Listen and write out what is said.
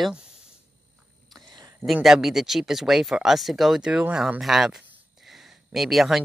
I think that would be the cheapest way for us to go through. Have maybe 100.